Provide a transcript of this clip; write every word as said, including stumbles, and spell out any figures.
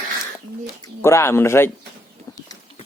Kurang menurut.